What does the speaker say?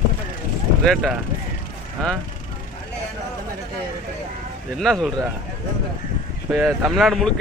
ரேட்டா? ஆ, என்ன சொல்கிற? இப்போ தமிழ்நாடு முழுக்க.